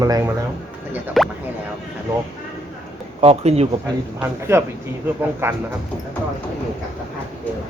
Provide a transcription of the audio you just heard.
แมลงมาแล้ว สัญญาจะออกมาให้แล้วครับ เนาะ ก็ขึ้นอยู่กับผลิตภัณฑ์เคลือบอีกทีเพื่อป้องกันนะครับ แล้วก็ขึ้นอยู่กับสภาพที่เดิม